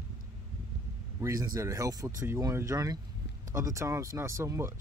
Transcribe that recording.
Reasons that are helpful to you on your journey. Other times, not so much.